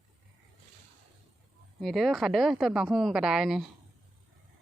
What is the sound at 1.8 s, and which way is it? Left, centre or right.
Speech, centre.